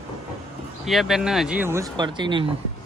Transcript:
પિયાબેનને હજી હુંજ પડતી નહીં.